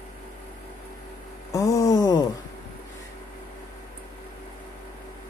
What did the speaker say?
Oh.